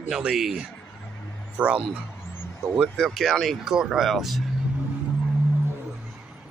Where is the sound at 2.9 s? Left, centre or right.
Centre.